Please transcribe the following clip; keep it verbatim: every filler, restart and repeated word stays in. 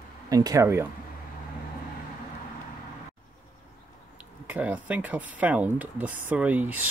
and carry on. Okay, I think I've found the three